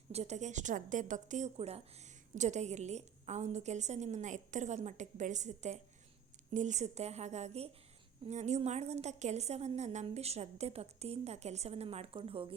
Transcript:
ಜೊತೆಗೆ ಶ್ರದ್ಧೆ ಭಕ್ತಿಯೂ ಕೂಡ ಜೊತೆಗಿರಲಿ. ಆ ಒಂದು ಕೆಲಸ ನಿಮ್ಮನ್ನು ಎತ್ತರವಾದ ಮಟ್ಟಕ್ಕೆ ಬೆಳೆಸುತ್ತೆ, ನಿಲ್ಲಿಸುತ್ತೆ. ಹಾಗಾಗಿ ನೀವು ಮಾಡುವಂಥ ಕೆಲಸವನ್ನು ನಂಬಿ ಶ್ರದ್ಧೆ ಭಕ್ತಿಯಿಂದ ಕೆಲಸವನ್ನು ಮಾಡ್ಕೊಂಡು ಹೋಗಿ.